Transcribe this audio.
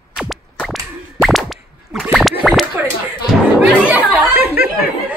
これ無理ですよ。